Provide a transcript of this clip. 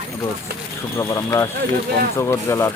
রোজ শুক্রবার। আমরা আসছি পঞ্চগড় জেলার।